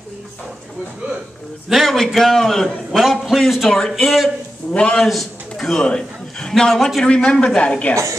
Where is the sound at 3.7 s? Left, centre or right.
Centre.